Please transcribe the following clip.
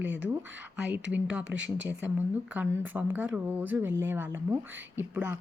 లేదు. I twin operation చేసే ముందు కన్ఫామ్గా రోజు వెళ్ళే వాళ్ళము. ఇప్పుడు.